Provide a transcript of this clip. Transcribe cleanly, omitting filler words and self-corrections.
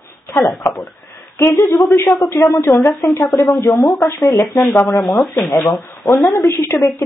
খেলার খবর। কেন্দ্রীয় যুব বিষয়ক ও ক্রীড়ামন্ত্রী অনুরাগ সিং ঠাকুর এবং জম্মু ও কাশ্মীরের লেফটেন্যান্ট গভর্নর মনোজ সিনহা এবং অন্যান্য বিশিষ্ট ব্যক্তিরা।